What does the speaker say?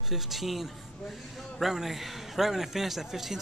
15. Right when I finished that 15.